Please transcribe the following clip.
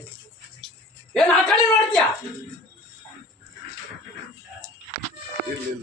ಏನ್ ಆ ಕಡೆ ನೋಡ್ತೀಯ?